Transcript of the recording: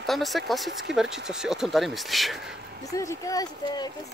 Ptáme se klasicky Verči, co si o tom tady myslíš? Já jsem říkala, že to je jako.